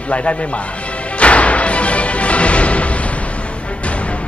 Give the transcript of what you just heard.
รายได้ไม่มา